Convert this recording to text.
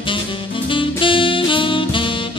(no speech)